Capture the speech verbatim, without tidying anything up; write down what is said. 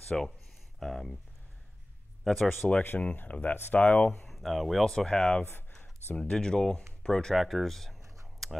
So um, that's our selection of that style. Uh, we also have some digital protractors.